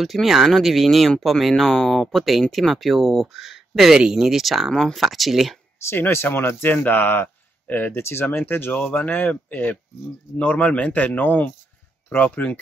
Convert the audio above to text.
Ultimi anni di vini un po' meno potenti, ma più beverini, diciamo, facili. Sì, noi siamo un'azienda decisamente giovane e normalmente non proprio.